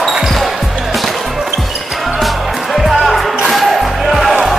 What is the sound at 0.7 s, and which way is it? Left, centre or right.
Music, centre.